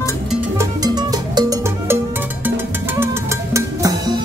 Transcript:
(no speech)